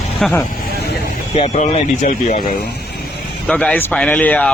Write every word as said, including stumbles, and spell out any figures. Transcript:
Petrol નહીં, diesel પીવા ગયું. તો ગાઈઝ, ફાઇનલી.